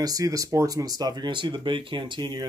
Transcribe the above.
You're going to see the Sportsman stuff. You're going to see the bait canteen. You're going